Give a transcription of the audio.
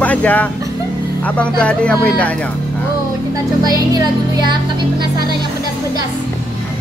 Aja. Abang tadi apa indahnya? Oh, kita coba yang inilah dulu ya. Kami penasaran yang pedas-pedas.